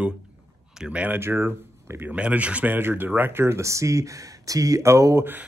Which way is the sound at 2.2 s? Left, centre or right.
Right.